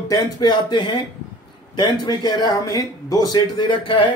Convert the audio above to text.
10th पे आते हैं। 10th में कह रहा है हमें दो सेट दे रखा है।